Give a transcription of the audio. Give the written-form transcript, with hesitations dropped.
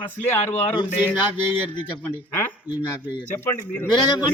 అసలే 6 6 ఉండే. ఈ మ్యాప్ ఏ ఇయర్ది చెప్పండి. ఆ? ఈ మ్యాప్ ఏ ఇయర్ది? చెప్పండి మీరు. మీరే చెప్పండి.